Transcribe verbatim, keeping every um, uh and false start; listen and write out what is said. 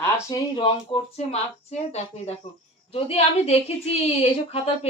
আর সেই রং করছে, মাখছে। দেখো দেখো, যদি আমি দেখেছি এইসব খাতার।